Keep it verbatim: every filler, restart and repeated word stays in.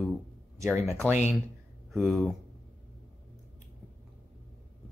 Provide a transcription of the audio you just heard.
Jerry McLean, who